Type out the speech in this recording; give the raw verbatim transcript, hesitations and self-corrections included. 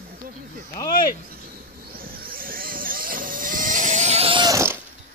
Давай!